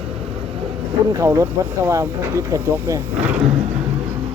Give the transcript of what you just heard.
ฝุ่นเข้ารถเบิดเขาว่าบ่ปิดกระจกเนี่ย